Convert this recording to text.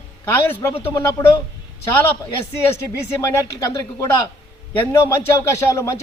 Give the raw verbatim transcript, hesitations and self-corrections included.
కాంగ్రెస్ ప్రభుత్వం ఉన్నప్పుడు చాలా SC, ST, BC మైనార్టీలకు అందరికీ కూడా ఎన్నో మంచి అవకాశాలు, మంచి.